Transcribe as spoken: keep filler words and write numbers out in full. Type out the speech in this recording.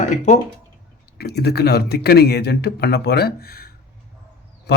இப்போது இதுக்கு நான் ஒரு திக்கனிங் ஏஜென்ட்டு பண்ண போகிறேன்.